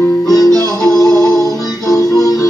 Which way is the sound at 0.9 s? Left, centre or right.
Left.